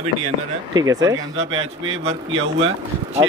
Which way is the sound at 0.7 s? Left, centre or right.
Centre.